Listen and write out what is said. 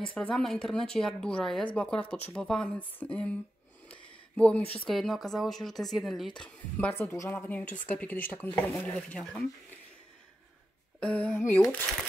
Nie sprawdzałam na internecie, jak duża jest, bo akurat potrzebowałam, więc było mi wszystko jedno. Okazało się, że to jest 1 litr. Bardzo duża. Nawet nie wiem, czy w sklepie kiedyś taką dużą oliwę widziałam. Miód.